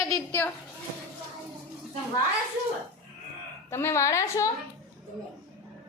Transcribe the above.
આદિત્ય, તમે વાળા છો?